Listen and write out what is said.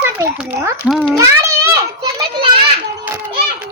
வைக்கிறோம்.